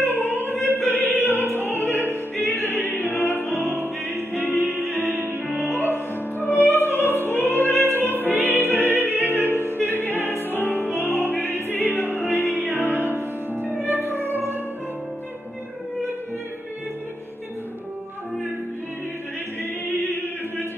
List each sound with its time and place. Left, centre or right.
0.2 s opera: left
1.3 s music: left
1.6 s opera: right
1.9 s opera: left
3.6 s music: right
5.7 s music: left
8.8 s music: right
10.1 s music: left
10.6 s opera: left
12.4 s music: right